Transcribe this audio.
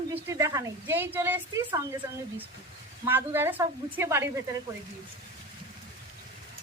বৃষ্টি দেখা নেই, যেই চলে এসেছি সঙ্গে সঙ্গে বৃষ্টি। মাদুরারে সব গুছিয়ে বাড়ির ভেতরে করে দিয়েছি।